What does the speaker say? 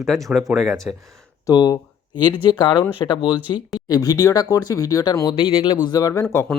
ঝরে পড়ে গেছে। তো এর যে কারণ সেটা বলছি, এই ভিডিওটা করছি, ভিডিওটার মধ্যেই দেখলে বুঝতে পারবেন কখনো।